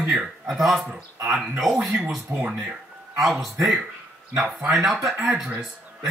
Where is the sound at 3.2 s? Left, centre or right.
Centre.